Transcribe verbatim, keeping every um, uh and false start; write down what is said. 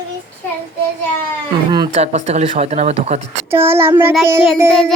খেলতে যাই। হুম, চার পাঁচটা খালি শয়তান আমায় ধোকা দিচ্ছে। চল আমরা খেলতে।